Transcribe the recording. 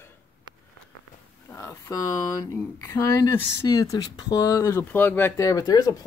Phone. You can kind of see that there's a plug back there, but there is a plug.